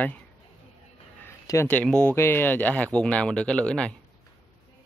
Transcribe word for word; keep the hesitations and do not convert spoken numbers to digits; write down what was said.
Chứ anh chị mua cái giả hạc vùng nào mà được cái lưỡi này.